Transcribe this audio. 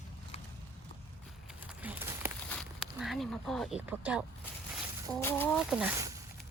นี่ มานี่มาพ้ออีกพวกเจ้า โอ้ พุ้นน่ะ